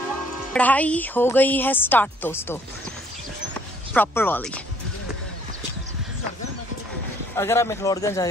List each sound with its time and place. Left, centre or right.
0.5 s a woman's voice: centre
3.9 s a man's voice: centre
7.3 s a man's voice: centre